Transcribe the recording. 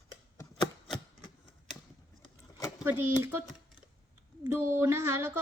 พอดีก็ ดูนะคะ แล้วก็